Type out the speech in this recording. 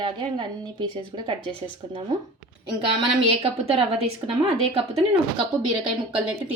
అలాగే ఇంకా అన్ని పీసెస్ కూడా కట్ చేసేసుకుందాము. ఇంకా మనం ఏ కప్పుతో రవ్వ తీసుకున్నామో అదే కప్పుతో నేను ఒక కప్పు బీరకాయ ముక్కల్ని అయితే.